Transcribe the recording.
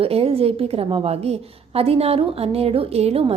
LJP ಕ್ರಮವಾಗಿ 16, 12, 7.